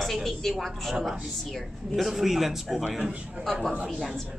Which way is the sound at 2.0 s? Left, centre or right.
Centre.